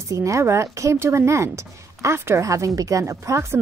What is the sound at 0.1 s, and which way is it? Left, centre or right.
Speech, right.